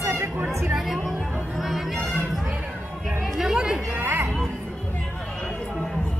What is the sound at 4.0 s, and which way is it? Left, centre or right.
Speech, right.